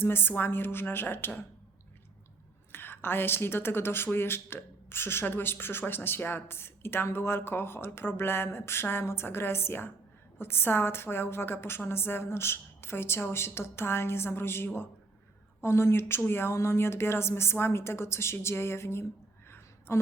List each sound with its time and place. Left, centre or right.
0.0 s speech: left
2.7 s speech: left
19.5 s a sound: left